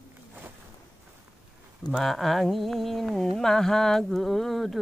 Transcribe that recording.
Maangin mahaguru.